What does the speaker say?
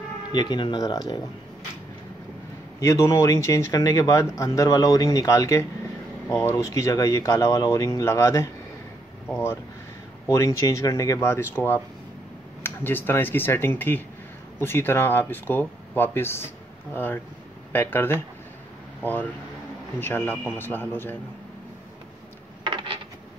यकीनन नज़र आ जाएगा। ये दोनों ओरिंग चेंज करने के बाद अंदर वाला ओरिंग निकाल के और उसकी जगह ये काला वाला ओरिंग लगा दें। और ओरिंग चेंज करने के बाद इसको आप जिस तरह इसकी सेटिंग थी उसी तरह आप इसको वापस पैक कर दें और इंशाअल्लाह आपका मसला हल हो जाएगा।